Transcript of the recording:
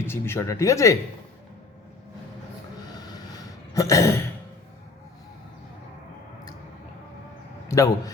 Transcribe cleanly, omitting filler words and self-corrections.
দিচ্ছি বিষয়টা, ঠিক আছে? দেখো।